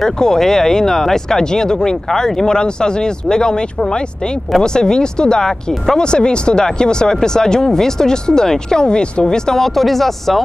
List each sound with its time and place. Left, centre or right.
0.0 s speech: centre
9.6 s speech: centre